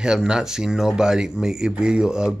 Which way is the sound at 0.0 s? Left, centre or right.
Centre.